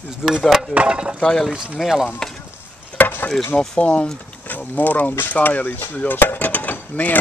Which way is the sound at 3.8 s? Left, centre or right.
Left.